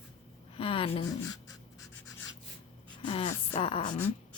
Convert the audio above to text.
51 53